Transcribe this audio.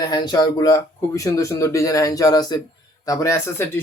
Hand শাওয়ারগুলো খুবই সুন্দর সুন্দর design hand shower আছে। তারপরে এসএসএ।